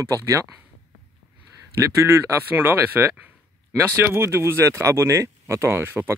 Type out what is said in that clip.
Porte bien. Les pilules à fond leur effet. Merci à vous de vous être abonnés. Attends, il ne faut pas.